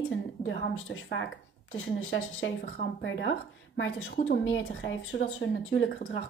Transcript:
De hamsters vaak tussen de 6 en 7 gram per dag. Maar het is goed om meer te geven, zodat ze hun natuurlijk gedrag